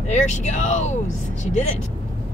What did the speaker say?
There she goes. She did it.